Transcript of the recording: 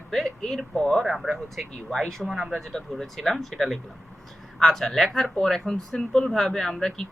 এরপর আমরা হচ্ছে কি y সমান আমরা যেটা ধরেছিলাম সেটা লিখলাম। আচ্ছা, লেখার পর এখন সিম্পল ভাবে আমরা কি